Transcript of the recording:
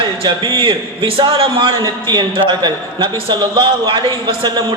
ஜபீர், விசாலமான நெத்தி என்றார்கள். நபி ஸல்லல்லாஹு அலைஹி வஸல்லம்.